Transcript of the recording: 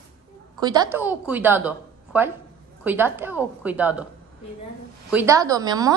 Cuidate o cuidado? ¿Cuál? Cuidate o cuidado? Cuidado. Cuidado, mi amor.